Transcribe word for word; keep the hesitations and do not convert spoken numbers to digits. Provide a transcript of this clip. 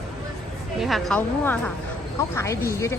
นี่ค่ะ เขางัวค่ะ เขาขายดีอยู่เด้